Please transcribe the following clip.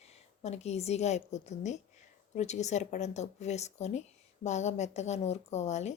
మనకి ఈజీగా అయిపోతుంది. రుచికి సరిపడంత ఉప్పు వేసుకొని బాగా మెత్తగా నూరుకోవాలి.